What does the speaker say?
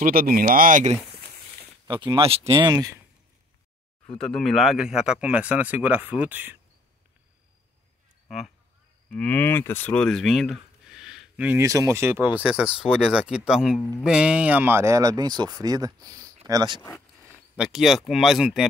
Fruta do milagre é o que mais temos. Fruta do milagre já está começando a segurar frutos. Ó, muitas flores vindo. No início eu mostrei para você essas folhas aqui, estavam bem amarelas, bem sofridas. Elas daqui a com mais um tempo.